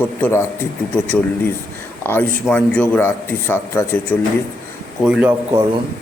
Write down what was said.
রাত্রি 2:40, আয়ুষ্মান যোগ রাত্রি 7:46, কৈলবকরণ।